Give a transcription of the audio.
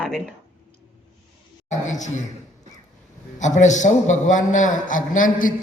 આવેલ. છીએ. આપણે સૌ ભગવાનના આજ્ઞાંકિત.